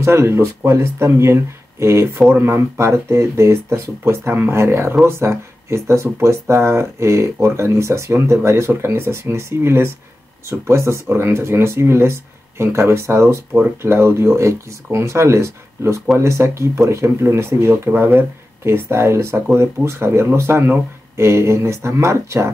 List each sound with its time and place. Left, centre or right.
0.0 s speech: right